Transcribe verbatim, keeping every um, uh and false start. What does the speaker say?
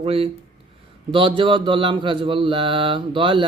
রি, দ জবর দ, লাম খারা জবর লা, দ।